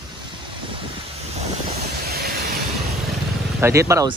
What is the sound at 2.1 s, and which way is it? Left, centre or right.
Vehicle, right.